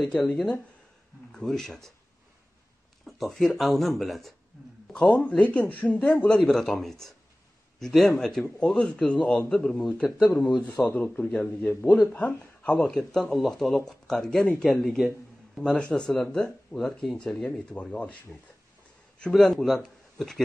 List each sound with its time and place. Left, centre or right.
1.3 s speech: centre
3.1 s speech: centre
4.9 s speech: left
12.8 s speech: centre
15.7 s speech: centre
17.2 s speech: centre
19.3 s speech: centre